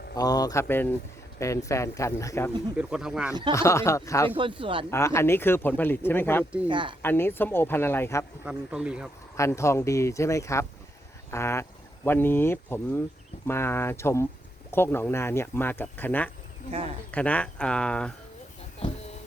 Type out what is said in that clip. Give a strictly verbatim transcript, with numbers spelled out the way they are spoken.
อ๋อครับเป็นเป็นแฟนกันนะครับ เป็นคนทำงาน ครับ เป็นคนสวน อ่าอันนี้คือผลผลิตใช่ไหมครับ ค่ะ อันนี้ส้มโอพันธุ์อะไรครับ พันธุ์ทองดีครับ พันธุ์ทองดีใช่ไหมครับอ่าวันนี้ผมมาชมโคกหนองนาเนี่ยมากับคณะ ค่ะ คณะอ่า